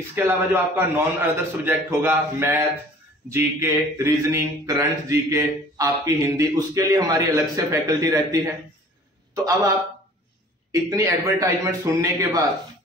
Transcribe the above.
इसके अलावा जो आपका non other subject होगा, math, GK, reasoning, current GK, आपकी हिंदी, उसके लिए हमारी अलग से फैकल्टी रहती है। तो अब आप इतनी एडवर्टाइजमेंट सुनने के बाद।